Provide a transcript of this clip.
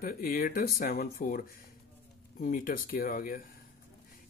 874 metre square آ گیا۔